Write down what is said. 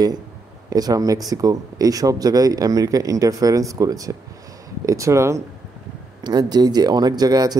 এছাড়া মেক্সিকো, এই সব জায়গায় আমেরিকা ইন্টারফারেন্স করেছে। এছাড়া যে অনেক জায়গায় আছে।